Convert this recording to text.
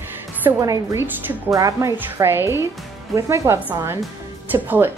So when I reach to grab my tray with my gloves on to pull it